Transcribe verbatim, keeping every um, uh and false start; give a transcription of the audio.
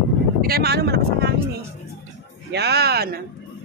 Hindi kayo maano, malakas ang hangin eh. Yan.